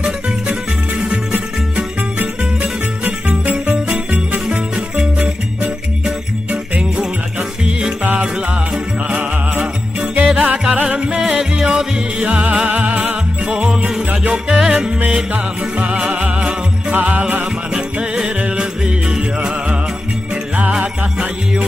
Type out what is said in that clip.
Tengo una casita blanca que da cara al mediodía, con un gallo que me canta al amanecer el día. En la casa hay